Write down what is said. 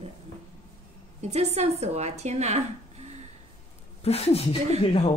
你这上手啊！天哪！不是你这让我。